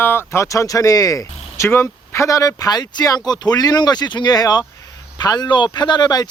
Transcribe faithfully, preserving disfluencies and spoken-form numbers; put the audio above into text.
더 천천히. 지금 페달을 밟지 않고 돌리는 것이 중요해요. 발로 페달을 밟지.